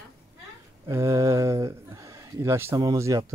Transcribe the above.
İlaçlamamızı yaptık.